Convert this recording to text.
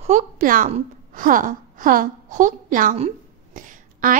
Hook plum, h, h, hook plum. I.